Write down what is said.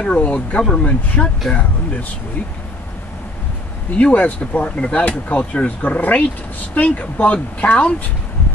Federal government shutdown this week, the U.S. Department of Agriculture's Great Stink Bug Count.